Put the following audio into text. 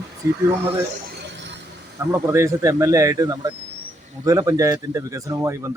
CP Muhammad നമ്മുടെ പ്രദേശത്തെ MLA ആയിട്ട് നമ്മുടെ മുതുതല പഞ്ചായത്തിന്റെ വികസനവുമായി.